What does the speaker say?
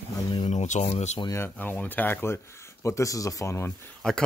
I don't even know what's all in this one yet. I don't want to tackle it, but this is a fun one. I cut